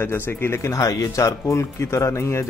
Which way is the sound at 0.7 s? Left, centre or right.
Left.